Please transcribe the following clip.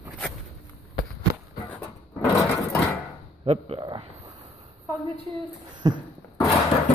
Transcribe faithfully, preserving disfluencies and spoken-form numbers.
Hoppa. Fuck bitches.